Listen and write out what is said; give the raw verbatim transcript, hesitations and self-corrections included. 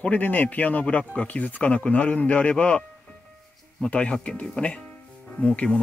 これでね、ピアノブラックが傷つかなくなるんであれば、まあ、大発見というかね、儲けもの。